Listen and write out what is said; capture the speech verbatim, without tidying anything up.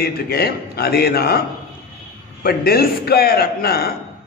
இருக்கேன், அதே தான். இப்போ டெல் ஸ்கொயர் அப்படின்னா.